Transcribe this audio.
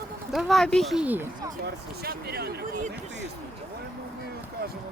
Давай, беги. Не тиснуть, але, ну, ми кажемо.